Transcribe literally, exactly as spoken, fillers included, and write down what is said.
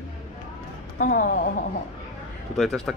O. Tutaj też tak.